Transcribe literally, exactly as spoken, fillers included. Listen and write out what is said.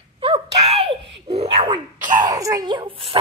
Okay? No one cares what you